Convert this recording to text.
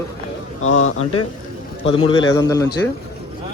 అంటే 13,500 నుంచి.